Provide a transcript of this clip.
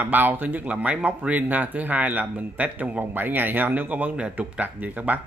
Bao thứ nhất là máy móc riêng ha, thứ hai là mình test trong vòng 7 ngày ha, nếu có vấn đề trục trặc gì các bác.